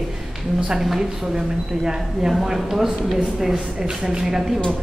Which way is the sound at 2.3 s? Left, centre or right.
Centre.